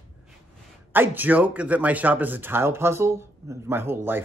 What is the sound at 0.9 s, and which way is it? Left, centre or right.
Speech, centre.